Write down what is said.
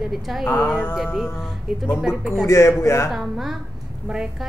Jadi cair. Jadi itu membeku dia ya, Bu ya. Terutama mereka.